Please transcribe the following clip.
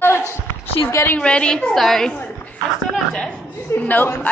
She's getting ready. Sorry. I'm still not dead. Nope.